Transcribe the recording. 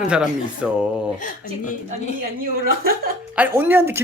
사람이 있어. 언니, 언니, 언니 울어. 아니 언니한테.